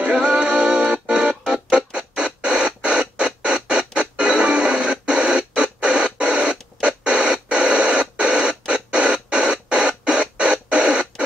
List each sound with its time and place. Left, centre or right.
0.0 s music: right
5.0 s a sound: right
6.8 s radio: right